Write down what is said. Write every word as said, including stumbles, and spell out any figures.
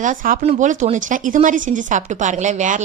ஏதாவது சாப்பிடணும் போல தோணுச்சுன்னா இது மாதிரி செஞ்சு சாப்பிட்டு பாருங்களேன், வேற.